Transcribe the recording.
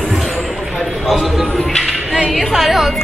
नहीं, ये सारे हॉल्स।